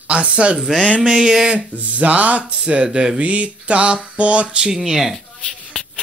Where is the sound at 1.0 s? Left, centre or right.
Centre.